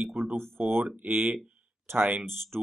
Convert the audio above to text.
Equal to 4a times 2.